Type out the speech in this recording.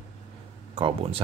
Có 4 sao.